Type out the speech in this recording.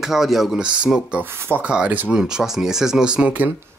Claudia are gonna smoke the fuck out of this room, trust me. It says no smoking.